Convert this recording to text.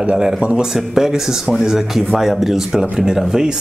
Galera, quando você pega esses fones aqui e vai abri-los pela primeira vez,